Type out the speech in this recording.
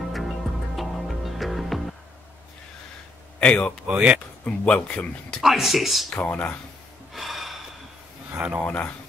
Hey up, oh yeah, and welcome to ISIS Corner. And Honor.